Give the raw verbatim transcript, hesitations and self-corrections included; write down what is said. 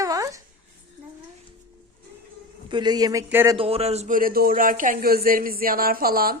Var? Böyle yemeklere doğrarız, böyle doğrarken gözlerimiz yanar falan.